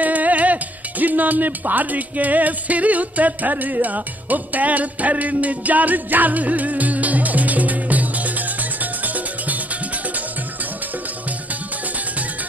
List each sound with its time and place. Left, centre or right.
0.0 s music: right